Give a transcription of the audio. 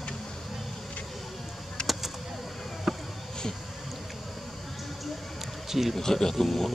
ជីផឹក។